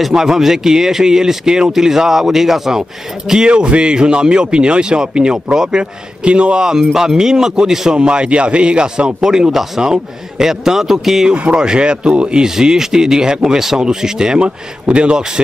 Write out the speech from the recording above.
Mas vamos dizer que encha e eles queiram utilizar a água de irrigação. Que eu vejo, na minha opinião, isso é uma opinião própria, que não há a mínima condição mais de haver irrigação por inundação. É tanto que o projeto existe de reconversão do sistema, o DNOCS.